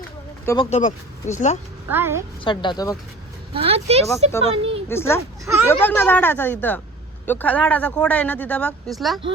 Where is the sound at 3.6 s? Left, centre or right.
Centre.